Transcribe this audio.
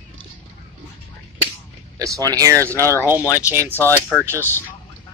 This one here is another Homelite chainsaw I purchased.